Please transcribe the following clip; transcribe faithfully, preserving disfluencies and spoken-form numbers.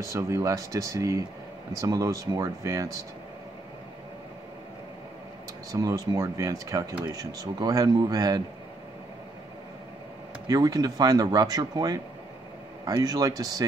Of elasticity and some of those more advanced some of those more advanced calculations. So we'll go ahead and move ahead. Here we can define the rupture point. I usually like to say